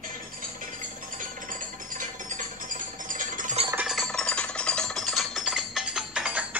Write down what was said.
(no speech)